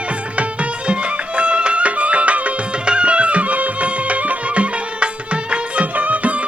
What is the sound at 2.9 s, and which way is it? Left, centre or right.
Music, right.